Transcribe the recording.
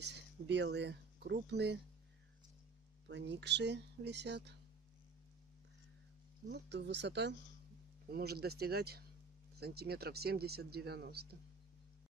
Белые, крупные, поникшие висят. Вот высота может достигать сантиметров 70-90.